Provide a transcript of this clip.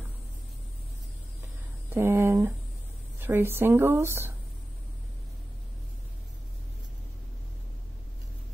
Then 3 singles.